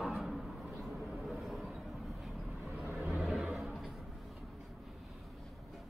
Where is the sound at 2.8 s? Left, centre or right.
Centre.